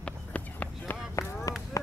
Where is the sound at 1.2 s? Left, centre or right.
Left.